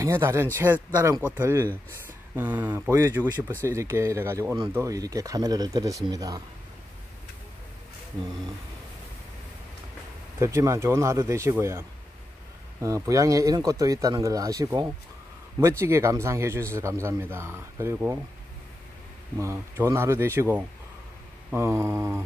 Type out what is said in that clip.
전혀 다른 색다른 꽃을 보여주고 싶어서 이렇게 이래가지고 오늘도 이렇게 카메라를 들었습니다. 덥지만 좋은 하루 되시고요. 부양에 이런 꽃도 있다는 걸 아시고 멋지게 감상해 주셔서 감사합니다. 그리고 뭐 좋은 하루 되시고.